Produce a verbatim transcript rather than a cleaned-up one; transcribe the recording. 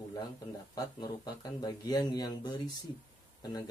Ulang pendapat merupakan bagian yang berisi.